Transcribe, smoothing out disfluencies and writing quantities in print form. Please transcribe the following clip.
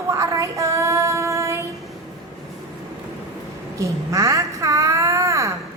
ตัวอะไรเอ่ย เก่งมากค่ะ